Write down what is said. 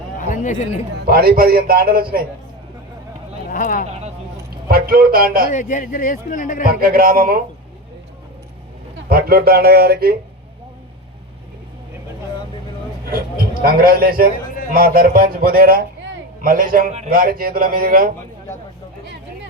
10-15 తాండలు వచ్చినాయి. పట్లూరు తాండా పక్క గ్రామము. పట్లూరు తాండా గారికి కంగ్రాచులేషన్. మా సర్పంచ్ బుధేరా మల్లేశం గారి చేతుల మీదుగా.